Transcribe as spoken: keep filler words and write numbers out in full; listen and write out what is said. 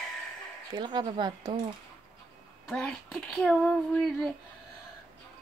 Pilek apa batuk? Batuk ya, Mama.